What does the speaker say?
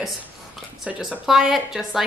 So just apply it just like